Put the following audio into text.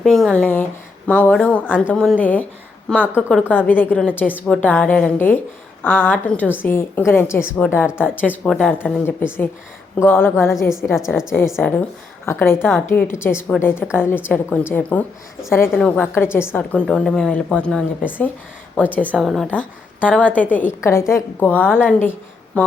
అయిపోయగానే మా వాడు అంతకుముందే మా అక్క కొడుకు అభి దగ్గర ఉన్న చెస్ బోర్డు ఆడాడండి. ఆ ఆటను చూసి ఇంకా నేను చెస్ బోర్డు ఆడతా, చెస్ బోర్డు ఆడతానని చెప్పేసి గోల గోల చేసి రచ్చ రచ్చ చేశాడు. అక్కడైతే అటు ఇటు చెస్ బోర్డు అయితే కదిలిచ్చాడు కొంచెంసేపు. సరే అయితే నువ్వు అక్కడ చెస్ ఆడుకుంటూ ఉండు, మేము వెళ్ళిపోతున్నాం అని చెప్పేసి వచ్చేసామన్నమాట. తర్వాత అయితే ఇక్కడైతే గోల అండి.